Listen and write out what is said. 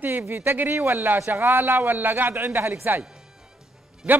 في تقري ولا شغالة ولا قاعدة عند أهلك ساي؟